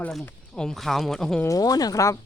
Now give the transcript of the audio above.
แล้วนี่ อมขาวหมด โอ้โหนะครับ